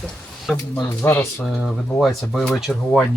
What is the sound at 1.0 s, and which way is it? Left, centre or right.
Speech, left.